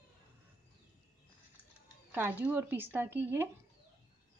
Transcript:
काजू और पिस्ता की ये।